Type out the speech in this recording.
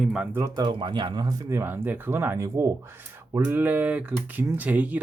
만들었다고 많이 아는 학생들이 많은데 그건 아니고 원래 그 김재익이.